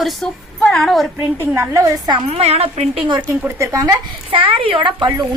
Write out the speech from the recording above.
ஒரு சூப்பரான ஒரு பிரிண்டிங், நல்ல ஒரு செம்மையான பிரிண்டிங் ஒர்க்கிங் கொடுத்துருக்காங்க. சாரியோட பல்லு.